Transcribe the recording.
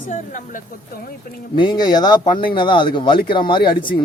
நம்மள கொத்தும். இப்போ நீங்க ஏதாவது பண்ணீங்கன்னா தான் அதுக்கு வலிக்கிற மாதிரி அடிச்சீங்கன்னா.